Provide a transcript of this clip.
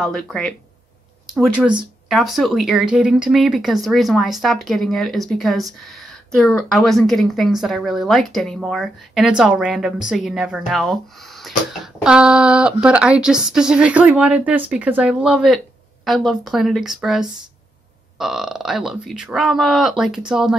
Lootcrate, which was absolutely irritating to me because the reason why I stopped getting it is because I wasn't getting things that I really liked anymore, and it's all random, so you never know. But I just specifically wanted this because I love it. I love Planet Express. I love Futurama. Like, it's all